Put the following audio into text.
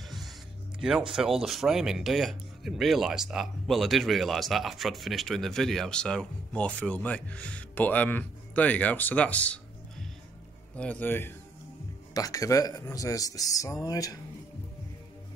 You don't fit all the frame in, do you? I didn't realise that. Well, I did realise that after I'd finished doing the video, so more fool me. But there you go. So that's there the back of it, and there's the side.